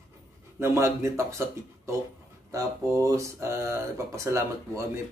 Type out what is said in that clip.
Na magnet ako sa TikTok. Tapos, nagpapasalamat po kami.